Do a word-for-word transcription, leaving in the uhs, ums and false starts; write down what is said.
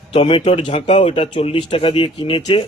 টমেটোর ঝাঁকা, ওইটা চল্লিশ টাকা দিয়ে কিনেছে।